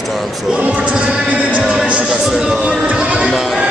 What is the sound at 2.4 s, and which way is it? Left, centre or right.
Speech, centre.